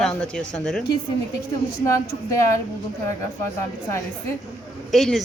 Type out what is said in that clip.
Anlatıyor sanırım. Kesinlikle kitabın içinden çok değerli bulduğum paragraflardan bir tanesi. Elinize.